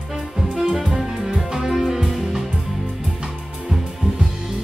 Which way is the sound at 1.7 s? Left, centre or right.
Centre.